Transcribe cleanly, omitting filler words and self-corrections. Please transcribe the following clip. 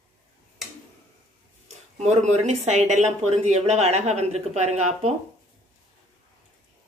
மொறு மொறுன்னு சைடெல்லாம் பொரிஞ்சு எவ்வளவு அழகாக வந்திருக்கு பாருங்க. அப்போ.